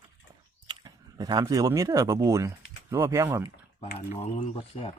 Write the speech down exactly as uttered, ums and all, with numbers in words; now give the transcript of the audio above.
ไปถามซื้อบ่มีเด้อปลาบูนรู้ว่าแพงครับ ปลาน้องมันบ่แซ่บ